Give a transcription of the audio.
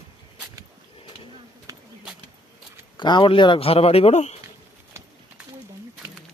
कहाँबाट लिएर? घरबारीबाट?